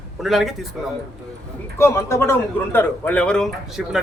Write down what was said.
ఉండడానికి తీసుకున్నాము. ఇంకో మనతో పాటు ముగ్గురు ఉంటారు. వాళ్ళు ఎవరు? షిప్.